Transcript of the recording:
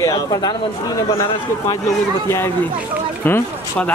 प्रधानमंत्री ने बनारस के 5 लोगों को बतियाए भी।